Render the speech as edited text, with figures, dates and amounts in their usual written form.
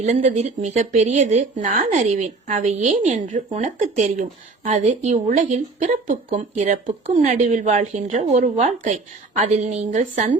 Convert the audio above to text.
இழந்ததில் மிக பெரியது நான் அறிவேன். அவை ஏன் என்று உனக்கு தெரியும். அது இவ்வுலகில் பிறப்புக்கும் இறப்புக்கும் நடுவில் வாழ்கின்ற ஒரு வாழ்க்கை. அதில் நீங்கள்.